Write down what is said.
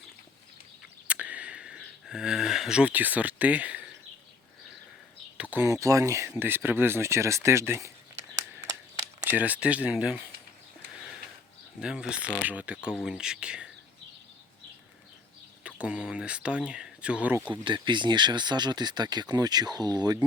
Жовті сорти. В такому плані десь приблизно через тиждень. Через тиждень будемо висаджувати кавунчики. В такому вони стані. Цього року буде пізніше висаджуватись, так як ночі холодні.